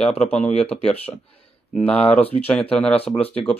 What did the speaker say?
Ja proponuję to pierwsze. Na rozliczenie trenera Sobolewskiego.